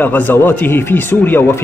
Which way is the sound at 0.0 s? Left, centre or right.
Left.